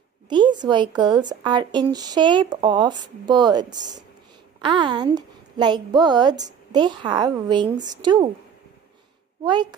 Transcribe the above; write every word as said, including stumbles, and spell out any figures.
These vehicles are in shape of birds, and like birds, they have wings too. Vehicles.